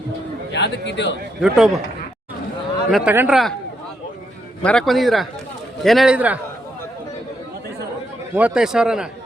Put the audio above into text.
ಯಾವ್ದಕ್ಕಿದು? YouTube. ನಾ ತಗೊಂಡ್ರಾ? ಮಾರಕ್ಕೆ ಬಂದಿದ್ರಾ? ಏನು ಹೇಳಿದ್ರಾ? 35,000ನಾ?